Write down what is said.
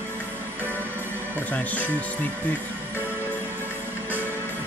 4x3 sneak peek.